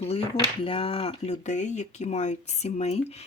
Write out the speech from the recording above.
Особливо для людей, які мають сімей.